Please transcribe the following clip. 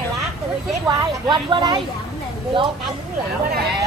Quanh qua đây. Qua đây.